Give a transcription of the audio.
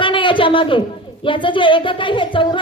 याच्या मागे याचं जे एकक आहे हे चौरस.